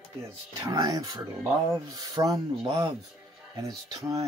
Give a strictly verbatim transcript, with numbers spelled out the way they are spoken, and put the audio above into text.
It's time for Love from Love, and it's time.